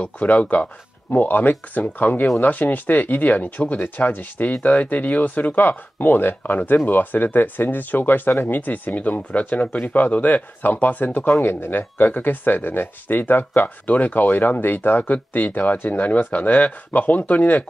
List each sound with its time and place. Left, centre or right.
0.0 s speech: left